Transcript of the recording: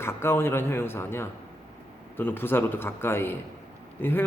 가까운이라는 형용사 아니야? 또는 부사로도 가까이에. 이 형용.